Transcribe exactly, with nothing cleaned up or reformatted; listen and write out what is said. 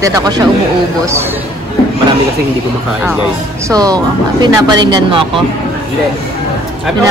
Ako siya umuubos. Marami kasi hindi kumakain, Oo. guys. So, pinaparinggan mo ako. Hindi.